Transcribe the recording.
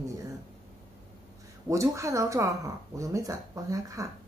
敏。我就看到这儿，我就没再往下看。